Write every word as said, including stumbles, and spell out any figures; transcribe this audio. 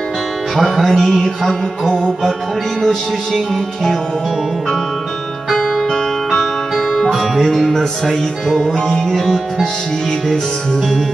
墓にハンコばかりの主人機をごめんなさいと言える年です。